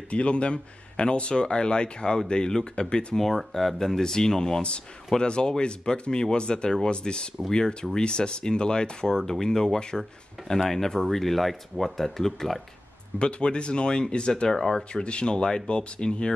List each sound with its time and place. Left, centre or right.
0.1 s speech: left
3.2 s speech: centre
9.8 s speech: centre
10.6 s speech: centre
13.2 s speech: left
14.5 s speech: centre
15.0 s speech: left